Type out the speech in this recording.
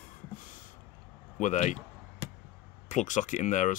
with a plug socket in there as